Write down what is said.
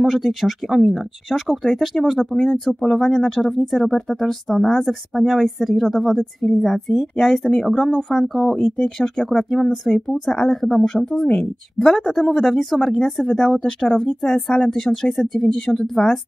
Może tej książki ominąć. Książką, której też nie można pominąć, są Polowania na czarownicę Roberta Thurstona ze wspaniałej serii Rodowody Cywilizacji. Ja jestem jej ogromną fanką i tej książki akurat nie mam na swojej półce, ale chyba muszę to zmienić. 2 lata temu wydawnictwo Marginesy wydało też Czarownicę Salem 1692 z